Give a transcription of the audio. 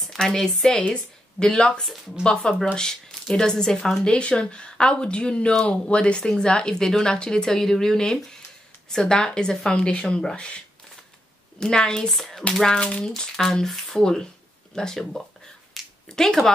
And it says deluxe buffer brush. It doesn't say foundation. How would you know what these things are if they don't actually tell you the real name? So that is a foundation brush. Nice, round and full. That's your box. Think about.